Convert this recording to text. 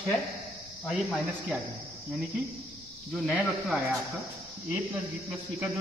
है और ये माइनस के आगे है, यानी कि जो नया वेक्टर आया आपका a plus b plus c का जो।